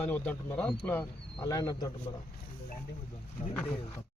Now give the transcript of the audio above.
అని వద్దంటున్నారా, ఆ ల్యాండ్ వద్దంటున్నారా?